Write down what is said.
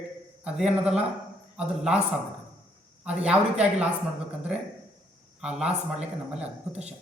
ಅದೇನದಲ್ಲ, ಅದು ಲಾಸ್ ಆಗಬೇಕು. ಅದು ಯಾವ ರೀತಿಯಾಗಿ ಲಾಸ್ ಮಾಡಬೇಕಂದ್ರೆ, ಆ ಲಾಸ್ ಮಾಡಲಿಕ್ಕೆ ನಮ್ಮಲ್ಲಿ ಅದ್ಭುತ ಶಕ್ತಿ.